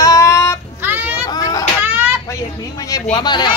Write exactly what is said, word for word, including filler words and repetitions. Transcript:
ครับ ครับ พระเอกหมิงไม่ใช่บัวมาแล้ว